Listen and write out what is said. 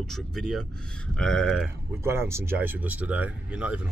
Trip video. We've got Ants and Jace with us today. You're not even